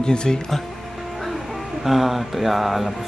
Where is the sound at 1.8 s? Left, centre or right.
Centre.